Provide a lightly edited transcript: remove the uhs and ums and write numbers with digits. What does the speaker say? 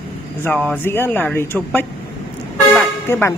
Giò dĩa là Retrospect. Cái bàn.